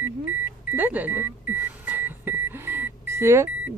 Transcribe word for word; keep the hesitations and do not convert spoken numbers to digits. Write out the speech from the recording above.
Угу. Да, Ляля? Все.